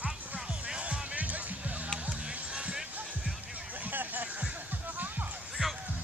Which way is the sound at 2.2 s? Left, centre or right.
Right.